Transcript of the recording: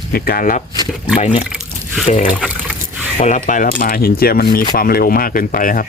ในการรับใบเนี้ยแต่ พอรับไปรับมาหินเจียมันมีความเร็วมากเกินไปครับ